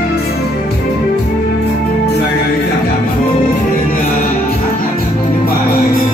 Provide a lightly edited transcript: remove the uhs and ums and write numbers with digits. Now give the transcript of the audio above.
Hôm nay đến nhà phố nên hát những bài.